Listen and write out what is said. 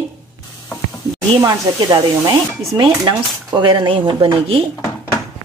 धीमा आंच रख के डाल रही हूँ मैं, इसमें लंग्स वगैरह नहीं बनेगी।